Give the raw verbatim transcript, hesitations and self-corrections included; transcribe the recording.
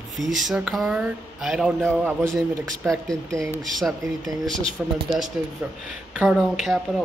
Visa card. I don't know. I wasn't even expecting things, anything. This is from Invested Cardone Capital.